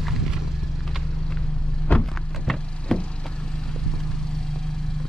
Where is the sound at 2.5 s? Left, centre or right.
Left.